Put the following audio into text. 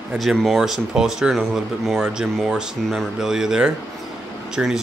A Jim Morrison poster and a little bit more Jim Morrison memorabilia there. Journeys.